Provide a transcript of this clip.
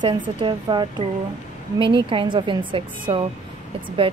Sensitive to many kinds of insects, so it's better.